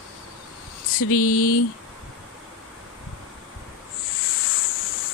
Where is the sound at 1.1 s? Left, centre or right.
Left.